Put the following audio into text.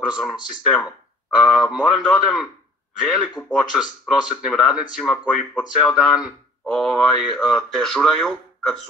Obrazovnom sistemu. Moram da odam veliku počast prosvetnim radnicima koji po ceo dan dežuraju kad su